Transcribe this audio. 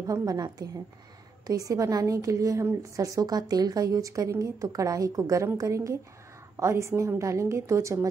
हम बनाते हैं। तो इसे बनाने के लिए हम सरसों का तेल का यूज करेंगे। तो कढ़ाई को गरम करेंगे और इसमें हम डालेंगे 2 चम्मच।